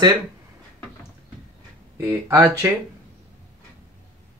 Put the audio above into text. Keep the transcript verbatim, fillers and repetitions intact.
Ser eh, H.